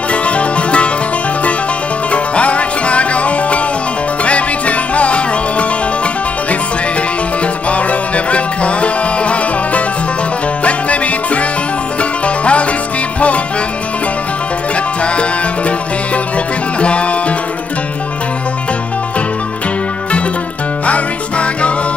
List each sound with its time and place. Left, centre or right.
0.1 s music: left
2.0 s music: left
7.7 s music: left
16.8 s music: left
20.8 s music: left